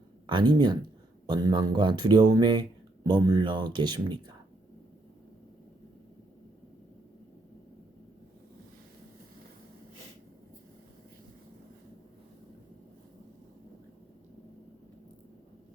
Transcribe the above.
아니면 원망과 두려움에 머물러 계십니까?